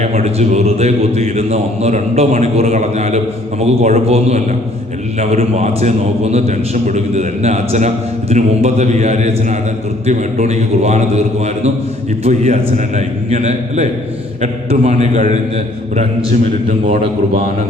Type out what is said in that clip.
അടിച്ച് വെറുതെ കുത്തിയിരുന്ന് 1-2 മണിക്കൂർ കളഞ്ഞാലും നമുക്ക് കുഴപ്പമൊന്നുമല്ല. എല്ലാവരും വാച്ചെ നോക്കുന്നു, ടെൻഷൻ പെടുക്കുന്നത്. എന്നെ അച്ഛന ഇതിനു മുമ്പത്തെ വികാരി അച്ഛനാണ് കൃത്യം 8 മണിക്ക് കുർബാന തീർക്കുമായിരുന്നു. ഇപ്പോൾ ഈ അച്ഛനെന്നെ ഇങ്ങനെ അല്ലേ, 8 മണി കഴിഞ്ഞ് ഒരു 5 മിനിറ്റും കൂടെ കുർബാന.